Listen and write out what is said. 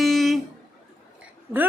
Good.